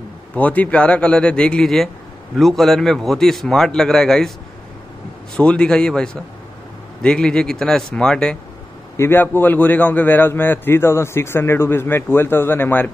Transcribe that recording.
बहुत ही प्यारा कलर है, देख लीजिए ब्लू कलर में बहुत ही स्मार्ट लग रहा है गाइस। सोल दिखाइए भाई साहब, देख लीजिए कितना स्मार्ट है। ये भी आपको कल गोरेगांव के वेयर हाउस में 3600 रुपीज़ में 12,000 MRP।